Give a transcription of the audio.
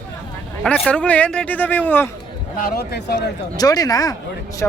ಅಣ್ಣ, ಕರುಗಳು ಏನು ರೇಟ್ ಇದಾವೆ ಇವು? 65,000 ಹೇಳ್ತಾವೆ. ಜೋಡಿನಾ?